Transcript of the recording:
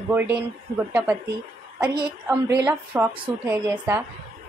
Golden गोटा पत्ती। और ये एक umbrella frock suit है जैसा।